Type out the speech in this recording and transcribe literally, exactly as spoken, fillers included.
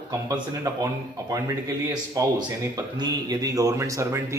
Compensated appointment के लिए spouse यानी पत्नी यदि गवर्नमेंट सर्वेंट थी।